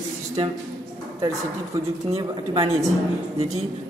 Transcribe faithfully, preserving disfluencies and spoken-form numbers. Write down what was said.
System তার সেটি প্রযুক্তি নিয়ে একটি বানিয়েছি, যেটি।